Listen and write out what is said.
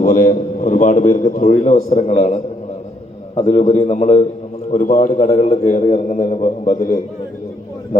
അതുപോലെ ഒരുപാട് പേർക്ക് തൊഴിലവസരങ്ങളാണ്. അതിലുപരി നമ്മൾ ഒരുപാട് കടകളിൽ കയറി ഇറങ്ങുന്നതിന് ബദല്.